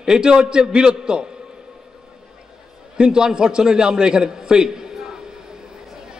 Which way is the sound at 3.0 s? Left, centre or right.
Right.